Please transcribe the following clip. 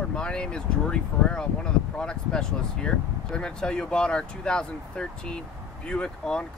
My name is Jordy Ferreira. I'm one of the product specialists here. So I'm going to tell you about our 2013 Buick Enclave.